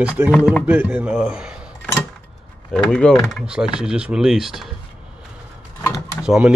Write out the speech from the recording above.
This thing a little bit, and there we go. Looks like she just released. So I'm gonna